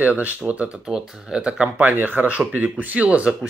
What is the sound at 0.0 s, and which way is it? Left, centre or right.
Speech, right.